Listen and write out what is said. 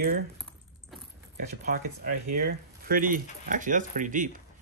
Here, got your pockets right here. Pretty, actually that's pretty deep.